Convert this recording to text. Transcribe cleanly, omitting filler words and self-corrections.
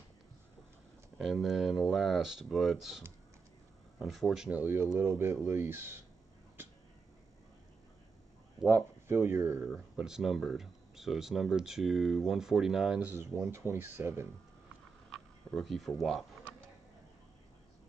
And then last, but unfortunately a little bit least, Whop Philyor, but it's numbered. So it's numbered to 149. This is 127. Rookie for Whop.